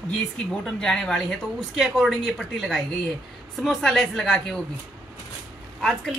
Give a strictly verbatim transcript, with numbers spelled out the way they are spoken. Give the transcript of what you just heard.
ये इसकी बॉटम जाने वाली है, तो उसके अकॉर्डिंग ये पट्टी लगाई गई है, समोसा लेस लगा के, वो भी आजकल।